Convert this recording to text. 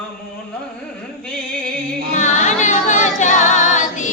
మానవ జాతి.